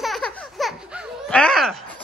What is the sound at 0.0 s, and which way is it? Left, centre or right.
Baby laughter, centre.